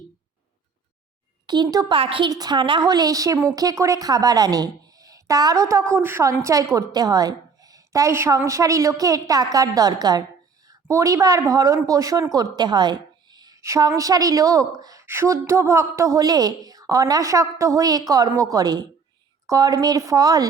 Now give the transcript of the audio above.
কিন্তু পাখির ছানা হলে সে মুখে করে খাবার আনে, তারও তখন সঞ্চয় করতে হয়। তাই সংসারী লোকের টাকার দরকার, পরিবার ভরণ পোষণ করতে হয়। সংসারী লোক শুদ্ধ ভক্ত হলে অনাসক্ত হয়ে কর্ম করে, কর্মের ফল।